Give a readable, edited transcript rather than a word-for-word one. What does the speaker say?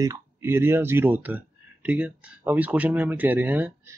Area 0 होता है, ठीक है। अब इस क्वेश्चन में हमें कह रहे हैं।